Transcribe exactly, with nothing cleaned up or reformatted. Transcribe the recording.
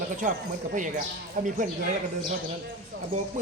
เราก็ชอบเหมือนกับพระเอกอะถ้ามีเพื่อนอยู่ตรงนั้นเราก็เดินเข้าตรงนั้นอะโบกมือ